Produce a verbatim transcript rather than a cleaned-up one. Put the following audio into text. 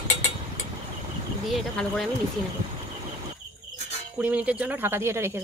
দিয়ে এটা ভালো করে আমি মিশিয়ে নেব। কুড়ি মিনিটের জন্য ঢাকা দিয়ে এটা রেখে।